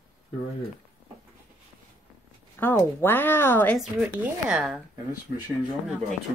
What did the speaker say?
Right here. Oh, wow. It's, yeah. And this machine's only about